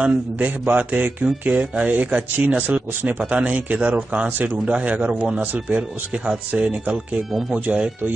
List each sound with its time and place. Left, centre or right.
0.0 s a man's voice: right